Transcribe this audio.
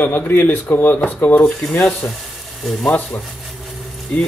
Нагрели на сковородке мясо, ой, масло. И